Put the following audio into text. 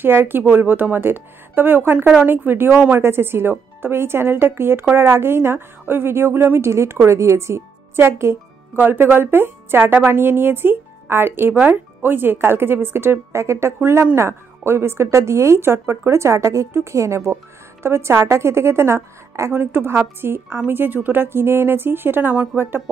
সে আর কি বলবো তোমাদের। তবে ওখানকার অনেক ভিডিও আমার কাছে ছিল, তবে এই চ্যানেলটা ক্রিয়েট করার আগেই না ওই ভিডিওগুলো আমি ডিলিট করে দিয়েছি। যাকগে, গল্পে গল্পে চাটা বানিয়ে নিয়েছি। আর এবার ওই যে কালকে যে বিস্কিটের প্যাকেটটা খুললাম না, ওই বিস্কিটটা দিয়েই চটপট করে চাটাকে একটু খেয়ে নেব। তবে চাটা খেতে খেতে না এখন একটু ভাবছি, আমি যে জুতোটা কিনে এনেছি সেটা না আমার খুব একটা